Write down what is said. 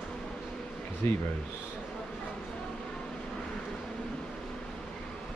Gazebos.